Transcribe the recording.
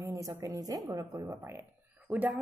নিজকে নিজে গৌৰৱ কৰিব পাৰে। উদাহৰণ।